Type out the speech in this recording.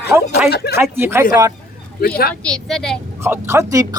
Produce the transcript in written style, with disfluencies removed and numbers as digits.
เขาใครจีบใครก่อน พี่เขาจีบเสื้อแดง เขาจีบ